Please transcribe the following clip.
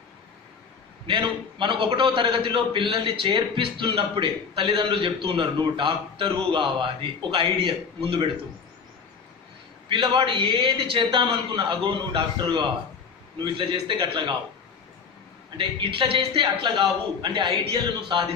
మనం ఒకటో తరగతిలో పిల్లల్ని చేర్పిస్తున్నప్పుడే తల్లిదండ్రులు చెప్తూ ఉన్నారు, నువ్వు డాక్టరు కావాలి, ఒక ఐడియా ముందు పెడుతూ. పిల్లవాడు ఏది చేద్దామనుకున్నా, అగో నువ్వు డాక్టర్ కావాలి, నువ్వు ఇట్లా చేస్తే గట్ల కావు, అంటే ఇట్లా చేస్తే అట్లా కావు, అంటే ఐడియల్ నువ్వు సాధించాలి.